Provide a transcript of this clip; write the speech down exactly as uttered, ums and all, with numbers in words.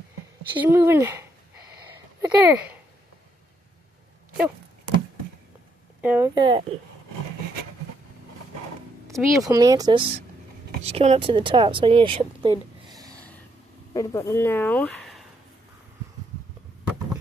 She's moving. Look at her. Go. Yeah, look at that. It's a beautiful mantis. She's coming up to the top, so I need to shut the lid right about now.